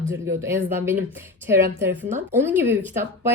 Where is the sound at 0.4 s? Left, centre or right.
Centre.